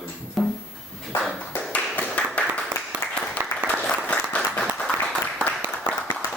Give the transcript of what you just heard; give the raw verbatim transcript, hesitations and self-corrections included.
Вітаю.